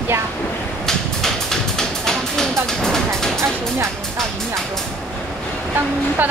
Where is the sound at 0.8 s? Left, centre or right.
Centre.